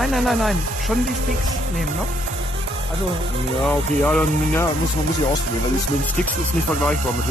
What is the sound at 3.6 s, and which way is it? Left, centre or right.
Speech, centre.